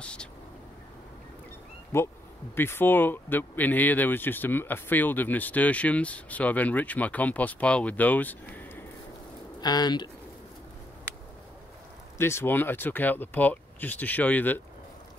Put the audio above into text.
What before in here there was just a field of nasturtiums, so I've enriched my compost pile with those. And this one I took out the pot just to show you that.